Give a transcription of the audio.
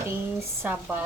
Ating sabaw.